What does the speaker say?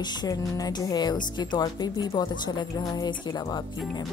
जो है उसके तौर पे भी बहुत अच्छा लग रहा है। इसके अलावा आपकी।